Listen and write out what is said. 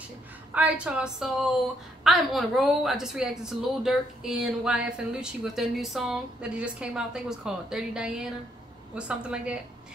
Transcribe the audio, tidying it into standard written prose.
Alright, y'all, so I'm on a roll. I just reacted to Lil Durk and YFN Lucci with their new song that just came out. I think it was called Dirty Diana or something like that.